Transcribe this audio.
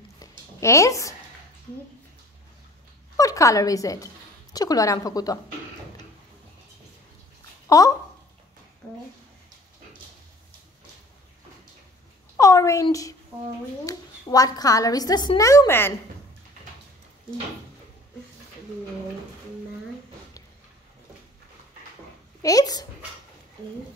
Is? What color is it? Ce culoare am făcut-o? O? Orange. Orange. What color is the snowman? Snowman. It's?